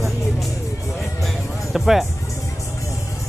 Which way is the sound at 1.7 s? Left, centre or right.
Centre.